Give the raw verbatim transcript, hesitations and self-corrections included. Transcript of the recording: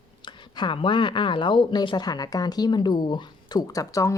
ถามว่าอ่าแล้วในสถานการณ์ที่มันดูถูกจับจ้อง